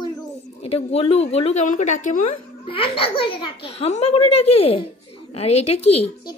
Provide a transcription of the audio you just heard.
এটা গোলু। গোলু কেমন করে ডাকে মা? হাম্বা করে ডাকে। আর এটা কি?